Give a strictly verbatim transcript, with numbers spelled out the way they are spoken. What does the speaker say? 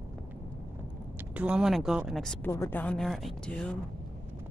Do I want to go and explore down there? I do.